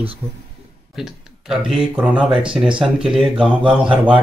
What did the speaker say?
उसको। फिर अभी कोरोना वैक्सीनेशन के लिए गांव-गांव हर वार्ड।